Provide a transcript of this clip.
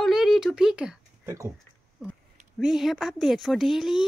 Ready to pick. Pickle. We have update for daily.